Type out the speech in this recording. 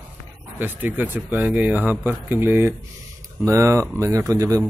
इसका स्टिकर चिपकाएंगे यहाँ पर, क्योंकि नया मैग्नेट्रॉन जब हम